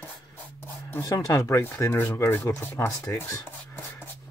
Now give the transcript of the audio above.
And sometimes brake cleaner isn't very good for plastics.